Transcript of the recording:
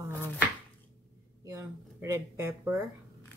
Yung red pepper.